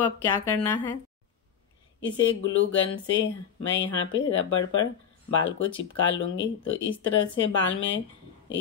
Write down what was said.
अब क्या करना है, इसे ग्लू गन से मैं यहाँ पे रबड़ पर बाल को चिपका लूँगी। तो इस तरह से बाल में।